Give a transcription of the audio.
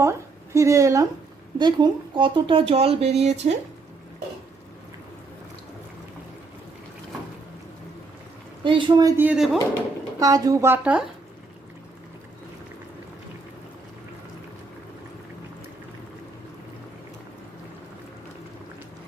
ফিরে এলাম। দেখুন কতটা জল বেরিয়েছে। এই সময় দিয়ে দেব কাজু বাটা।